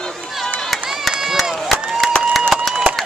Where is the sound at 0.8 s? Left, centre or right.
Centre.